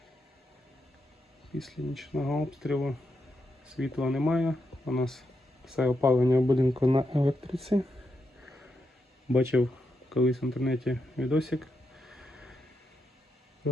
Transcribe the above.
Після нічного обстрілу світла немає. У нас все опалення в будинку на електриці. Бачив колись в інтернеті відосик.